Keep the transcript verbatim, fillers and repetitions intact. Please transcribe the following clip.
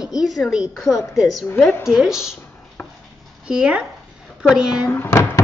Easily cook this rib dish. Here, put in.